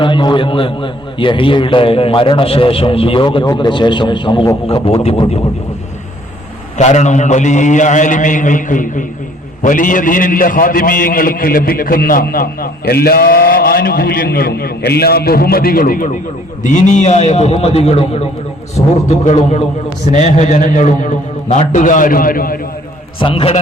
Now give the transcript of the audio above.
എന്ന് യഹ്യയുടെ മരണശേഷം, വിയോഗത്തിന്റെ ശേഷം നമുക്കൊക്കെ ബോധ്യപ്പെട്ടു. കാരണം വലിയ ആലിമീങ്ങൾക്ക്, വലിയ ദീനിന്റെ ഖാദിമീങ്ങൾക്ക് ലഭിക്കുന്ന എല്ലാ ആനുകൂല്യങ്ങളും എല്ലാ ബഹുമതികളും, ദീനീയായ ബഹുമതികളും സുഹൃത്തുക്കളും സ്നേഹജനങ്ങളും നാട്ടുകാരും സംഘടന.